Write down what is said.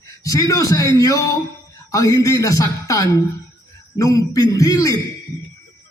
Sino sa inyo ang hindi nasaktan nung pinilit?